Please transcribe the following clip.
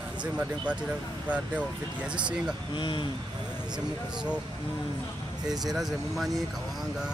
Nze mbadde nkwatira baddewo vidiyo ezisinga, ezimu ku zo ezo era zemumanyi Kawanga.